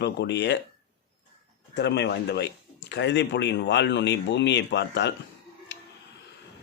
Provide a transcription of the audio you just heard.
கூடிய திறமை வாய்ந்தவை. கழுதைப்புலியின் வால் நுனி பூமியை பார்த்தால்.